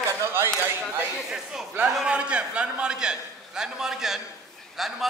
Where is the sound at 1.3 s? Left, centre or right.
Centre.